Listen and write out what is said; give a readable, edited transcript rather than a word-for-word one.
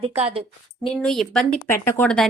అది కాదు, నిన్ను ఇబ్బంది పెట్టకూడదని.